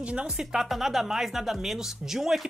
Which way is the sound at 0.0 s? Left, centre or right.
Right.